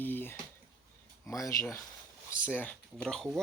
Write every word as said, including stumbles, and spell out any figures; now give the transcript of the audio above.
І майже все врахував.